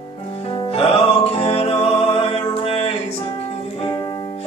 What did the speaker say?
How can I raise a king?